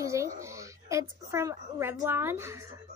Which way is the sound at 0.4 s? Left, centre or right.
Centre.